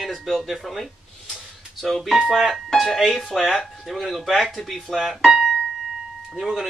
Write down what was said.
Is built differently. So B flat to A flat, then we're going to go back to B flat, then we're going to